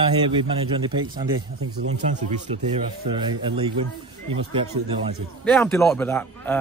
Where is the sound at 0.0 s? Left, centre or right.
Centre.